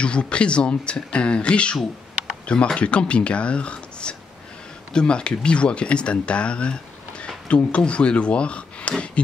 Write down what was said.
Je vous présente un réchaud de marque Camping Cars, de marque Bivouac Instantar. Donc comme vous pouvez le voir, il